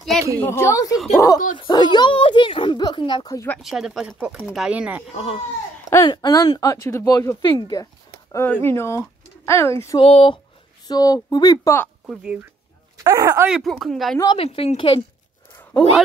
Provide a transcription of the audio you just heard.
Yeah, because Joseph did a good song. You're in Brooklyn guy because you actually had the voice of Brooklyn guy, innit? Uh-huh. And I'm actually the voice of Finger. You know. Anyway, so we'll be back with you. Are you Brooklyn guy? You know what I've been thinking? Oh, I